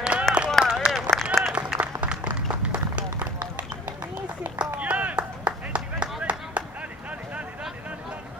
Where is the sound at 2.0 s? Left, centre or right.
Right.